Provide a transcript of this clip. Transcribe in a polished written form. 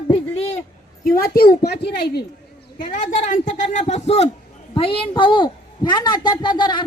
भिजली किंवा ती उपाशी राहिली, त्याला जर अंतकरणापासून बहीण भाऊ ह्या नात्यातला जर.